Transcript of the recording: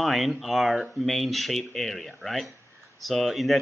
Our main shape area, right? So in that